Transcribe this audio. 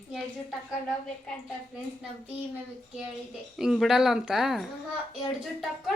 ಎರಡು ಜುಟ್ಟು ಹಾಕೊಂಡು ಹೋಗ್ಬೇಕಂತ ಫ್ರೆಂಡ್ಸ್, ನಮ್ಮ ಪಿ ಮ್ಯಾಮ್ ಕೇಳಿದೆ. ಹಿಂಗೆ ಬಿಡಲ್ಲ ಅಂತ. ಎರಡು ಜುಟ್ಟು ಹಾಕೊಂಡು.